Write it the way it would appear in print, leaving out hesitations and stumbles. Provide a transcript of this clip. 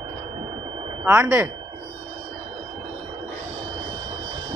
आन दे।